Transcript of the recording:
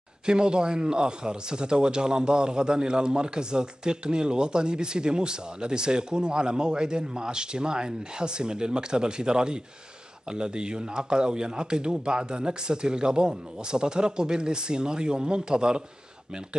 في موضوع آخر، ستتوجه الأنظار غدا إلى المركز التقني الوطني بسيدي موسى الذي سيكون على موعد مع اجتماع حاسم للمكتب الفيدرالي الذي ينعقد بعد نكسة الجابون، وسط ترقب لسيناريو منتظر من.